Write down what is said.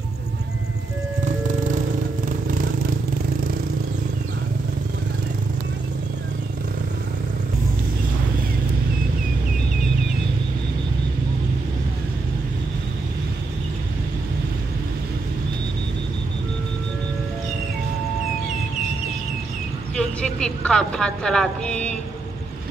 ยืนชิดติดขอบชานชาลาที่